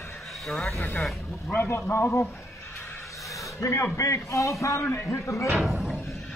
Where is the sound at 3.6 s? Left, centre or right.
Left.